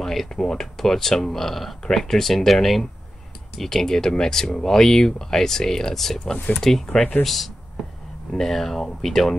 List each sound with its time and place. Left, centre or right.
0.0 s speech: centre
6.3 s speech: left
6.6 s speech: centre